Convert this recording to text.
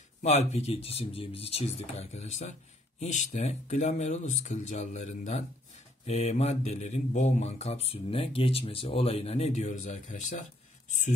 Malpighi cisimciğimizi çizdik arkadaşlar. İşte glomerulus kılcallarından maddelerin Bowman kapsülüne geçmesi olayına ne diyoruz arkadaşlar?